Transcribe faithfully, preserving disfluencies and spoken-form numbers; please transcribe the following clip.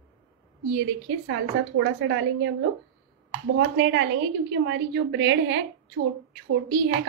ये देखिए सालसा थोड़ा सा डालेंगे हम लोग, बहुत नहीं डालेंगे क्योंकि हमारी जो ब्रेड है छो, छोटी है।